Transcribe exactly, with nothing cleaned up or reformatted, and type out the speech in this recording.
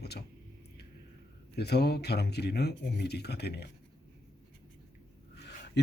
거죠. 그래서 결함 길이는 오 밀리미터가 되네요.